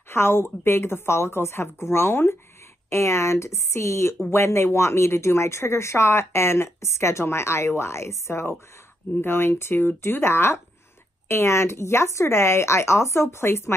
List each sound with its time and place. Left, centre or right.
0.1 s speech: left
9.1 s speech: left